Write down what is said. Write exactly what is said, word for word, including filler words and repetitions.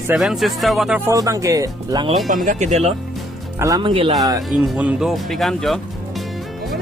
Seven Sister Waterfall bangke langlong pamga kedelo alam gela inghundo pikan jo.